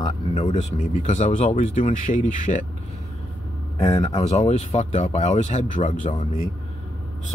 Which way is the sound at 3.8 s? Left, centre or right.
Centre.